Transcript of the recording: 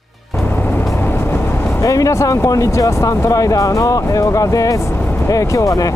皆さんこんにちは、スタントライダーのエオガです。今日はね、